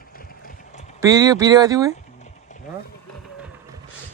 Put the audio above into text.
પીર્યું પીર્યું હોય. હા.